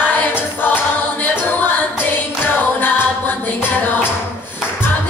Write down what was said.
I ever fall. Never one thing, no, not one thing at all. I'm